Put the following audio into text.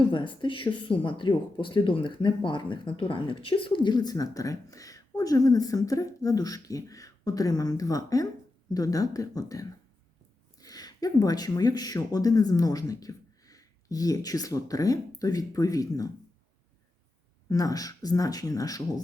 Довести, що сума трьох послідовних непарних натуральних чисел ділиться на 3. Отже, винесемо 3 за дужки. Отримаємо 2n додати 1. Як бачимо, якщо один із множників є число 3, то відповідно значення нашого